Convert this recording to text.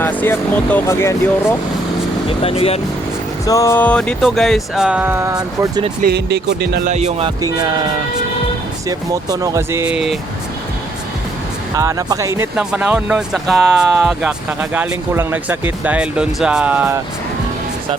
CF Moto Cagayan de Oro. Kita nyo yan. So dito guys, unfortunately hindi ko dinala yung aking CF Moto, no, kasi napakainit ng panahon, no, saka kakagaling ko lang nagsakit dahil doon sa